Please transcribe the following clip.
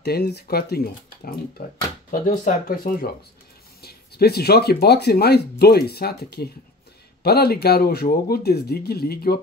Tênis 4 em 1. Tá? Só Deus sabe quais são os jogos. Space Jockey Box mais 2. Ah, tá aqui. Para ligar o jogo, desligue e ligue o.